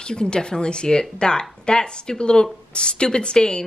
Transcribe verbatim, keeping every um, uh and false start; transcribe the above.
You can definitely see it. That, that stupid little stupid stain.